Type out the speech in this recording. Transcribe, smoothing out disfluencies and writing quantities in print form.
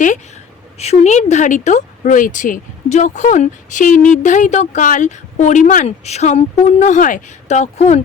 সুনির্ধারিত রয়েছে। যখন সেই নির্ধারিত কাল পরিমাণ সম্পূর্ণ হয়, তখন।